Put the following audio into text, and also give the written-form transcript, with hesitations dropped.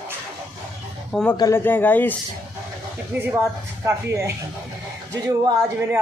Homework कर लेते हैं गाइस, इतनी सी बात काफ़ी है। जो जो हुआ आज मैंने।